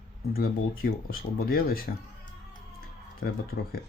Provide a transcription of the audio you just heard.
Для болтів ослободилися. Треба трохи.